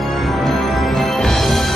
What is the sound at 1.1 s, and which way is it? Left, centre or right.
Music, centre.